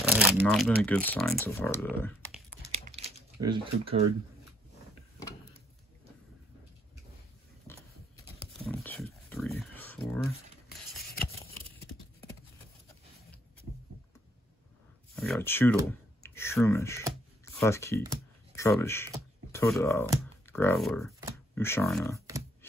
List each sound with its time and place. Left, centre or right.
0.1 s speech: centre
2.9 s typing: right
7.7 s a sound: centre
10.7 s scissors: centre
15.1 s speech: centre